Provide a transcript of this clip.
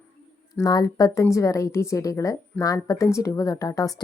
45 variety ചെടികൾ 45 രൂപ തൊട്ടാട്ടോ.